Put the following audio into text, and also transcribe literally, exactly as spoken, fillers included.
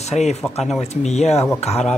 تصريف وقنوات مياه وكهرباء.